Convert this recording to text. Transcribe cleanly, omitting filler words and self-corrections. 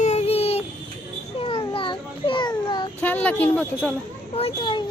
খেলনা কিনবো তো, চলো।